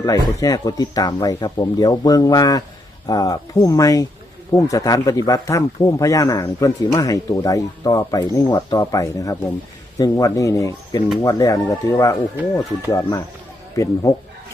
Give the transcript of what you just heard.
ไลค์กดแชร์กดติดตามไว้ครับผมเดี๋ยวเบิ่งว่า ภูมิใหม่ภูมิสถานปฏิบัติธรรมภูมิพญานาคนี่เพิ่นสิมาให้ตัวใดอีกต่อไปในงวดต่อไปนะครับผมซึ่งงวดนี้นี่เป็นงวดแรกนี่ก็ถือว่าโอ้โหสุดยอดมากเป็น6